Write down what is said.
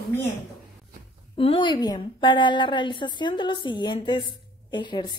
Muy bien, para la realización de los siguientes ejercicios.